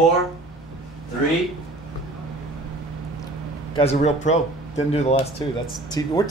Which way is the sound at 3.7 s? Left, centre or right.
Centre.